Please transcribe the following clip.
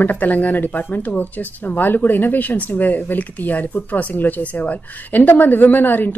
Of Telangana డిపార్ట్మెంట్తో work చేస్తున్నాం. వాళ్ళు కూడా ఇన్నోవేషన్స్ని వెలికి తీయాలి. ఫుడ్ ప్రాసెసింగ్లో చేసేవాళ్ళు ఎంతమంది women are in.